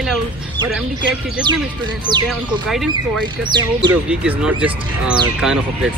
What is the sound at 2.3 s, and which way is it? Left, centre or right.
Speech, centre.